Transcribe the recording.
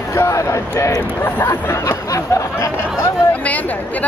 God, I came! Amanda, get up.